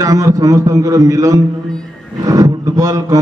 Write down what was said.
ଆମର ସମସ୍ତଙ୍କର ମିଲନ ଫୁଟବଲ।